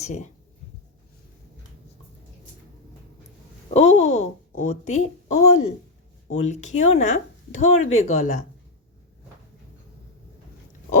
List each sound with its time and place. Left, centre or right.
0.0 s speech: left
3.7 s speech: left